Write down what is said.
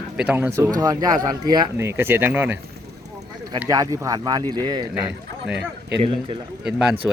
ไปทองนนสูง สุนทรย่าสันเทีย นี่เกษียณยังนอนเนี่ย กันยาที่ผ่านมานี่เลย นี่นี่เห็น เห็นบ้านสวย